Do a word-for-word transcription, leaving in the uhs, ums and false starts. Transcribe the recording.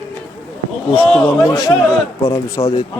Kuşkulandım şimdi, bana müsaade etme.